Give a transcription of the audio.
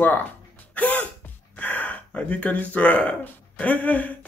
Ah, quelle histoire.